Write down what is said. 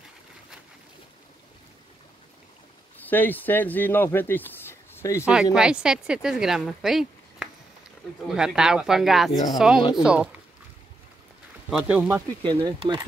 696. Olha, quase 700 gramas, foi? Já tá o pangaço, só um só. Ó, tem uns mais pequenos, né? Mas